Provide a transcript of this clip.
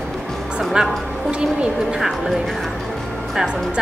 สำหรับผู้ที่ไม่มีพื้นฐานเลยนะคะ แต่สนใจ